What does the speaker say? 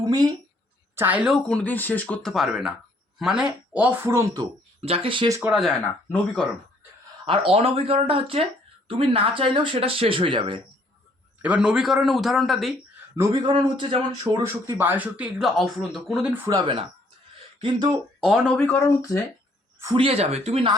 তুমি চাইলেও কোনোদিন শেষ করতে পারবে না, মানে অফুরন্ত, যাকে শেষ করা যায় না, নবীকরণ। আর অনবীকরণটা হচ্ছে তুমি না চাইলেও সেটা শেষ হয়ে যাবে। এবার নবীকরণের উদাহরণটা দিই। নবীকরণ হচ্ছে যেমন সৌরশক্তি, বায়ুশক্তি, এগুলো অফুরন্ত, কোনোদিন ফুরাবে না। কিন্তু অনবীকরণ হচ্ছে ফুরিয়ে যাবে, তুমি না।